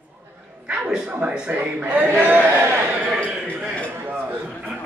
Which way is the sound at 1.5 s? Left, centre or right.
Right.